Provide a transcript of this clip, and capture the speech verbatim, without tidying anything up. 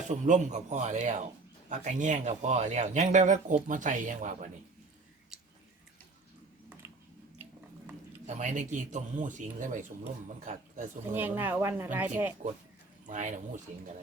สมล่มกับพ่อแล้วปลากระแยงกับพ่อแล้วยังได้ละกบมาใส่ยังว่าบัดนี้ สมัยในกี้ต้มหมูสิงใส่ใบสมล่มมันขัดแต่สม แยงหน้าวันน่ะ มัน หลายแท้ ผิดกฎหมายนะงูสิงกัน